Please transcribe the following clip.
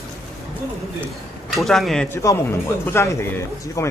초장에 찍어 먹는 거야. 초장이 되게 찍어.